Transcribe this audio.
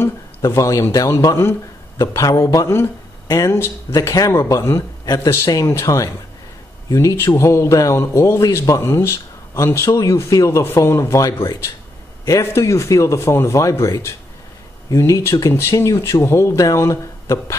The volume down button, the power button, and the camera button at the same time. You need to hold down all these buttons until you feel the phone vibrate. After you feel the phone vibrate, you need to continue to hold down the